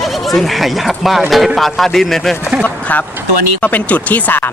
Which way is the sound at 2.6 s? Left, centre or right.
Left.